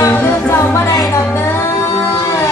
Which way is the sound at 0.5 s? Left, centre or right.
Left.